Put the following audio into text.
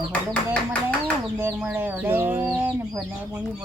เพิ่นลงแดงมาแล้ว ลงแดงมาแล้ว แล่นเพิ่นแน่ บ่มี